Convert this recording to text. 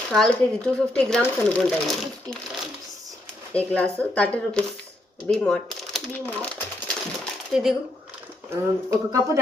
Call KG 250 grams అనుకుంటా ఇది. 50 grams. ఏ class 30 rupees, B mart. B mart. దిగు. ఒక కప్పు.